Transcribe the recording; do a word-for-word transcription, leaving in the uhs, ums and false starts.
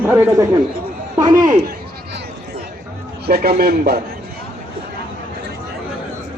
এটা দেখেন পানি শেখা মেম্বার।